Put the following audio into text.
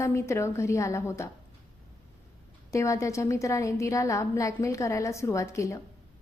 मित्र घरी आला होता. तेव्हा त्याच्या मित्राने दिराला ब्लॅकमेल करायला सुरुवात केलं.